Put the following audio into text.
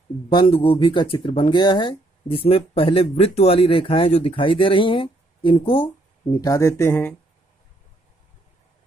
बंद गोभी का चित्र बन गया है, जिसमें पहले वृत्त वाली रेखाएं जो दिखाई दे रही हैं इनको मिटा देते हैं।